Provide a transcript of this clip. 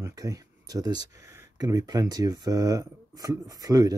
Okay, so there's going to be plenty of fluid.